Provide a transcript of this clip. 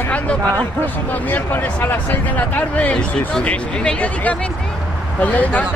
Para el próximo miércoles a las 6 de la tarde. Sí. Periódicamente.